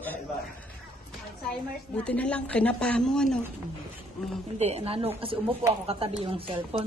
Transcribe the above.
Alzheimer's. Buti na lang, kinapa mo, ano? Hindi, ano, kasi umupo ako katabi yung cellphone.